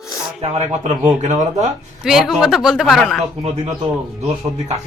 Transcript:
আমার একমাত্র বউ, কেন বলো তো? তুমি এরকম কথা বলতে পারো না। কোনোদিনও তো জ্বর সর্দি কাশি।